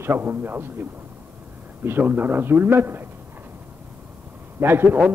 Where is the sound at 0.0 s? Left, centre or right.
Right.